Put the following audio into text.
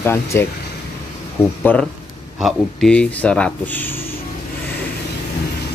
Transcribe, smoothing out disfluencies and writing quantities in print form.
Kan jack Hooper HUD 100.